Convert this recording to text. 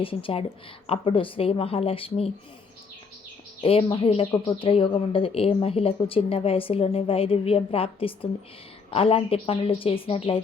ఆదేశించాడు. అప్పుడు శ్రీ మహాలక్ష్మి, ఏ మహిళకు పుత్రయోగం ఉండదు, ఏ మహిళకు చిన్న వయసులోనే వైధవ్యం ప్రాప్తిస్తుంది. అలాంటి పనులు చేసినట్లయితే.